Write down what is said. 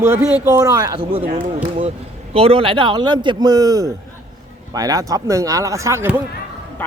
มือพี่โกหน่อยอ่ะถุงมือถุงมือถุงมือถุงมือโกโดนหลายดอกเริ่มเจ็บมือ ไปแล้วท็อปหนึ่งอ่ะแล้วก็ชักอย่าเพิ่ง